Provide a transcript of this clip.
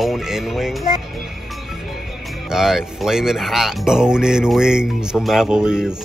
Bone-in wings. All right, flaming hot bone-in wings from Applebee's.